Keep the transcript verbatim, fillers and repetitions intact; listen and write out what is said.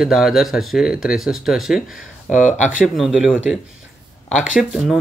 दहा हजार सातशे त्रेसष्ट असे आक्षेप नोंदवले होते. आक्षेप नोंद.